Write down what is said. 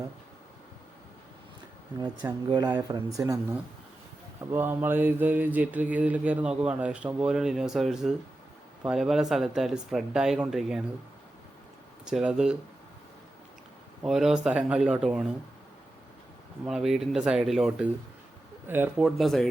നിങ്ങളെ ചങ്കുകളായ ഫ്രണ്ട്സിനൊന്ന്. അപ്പോൾ നമ്മൾ ഇത് ജെറ്റിൽ ഇതിൽ കയറി നോക്കുമ്പോൾ ഇഷ്ടംപോലെ ഡിനോസേഴ്സ് പല പല സ്ഥലത്തായിട്ട് സ്പ്രെഡായിക്കൊണ്ടിരിക്കുകയാണ്. ചിലത് ഓരോ സ്ഥലങ്ങളിലോട്ട് പോണ്, നമ്മളെ വീടിന്റെ സൈഡിലോട്ട്, എയർപോർട്ടിന്റെ സൈഡിലോട്ട്.